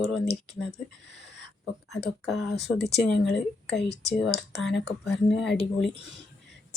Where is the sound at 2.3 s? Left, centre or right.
Centre.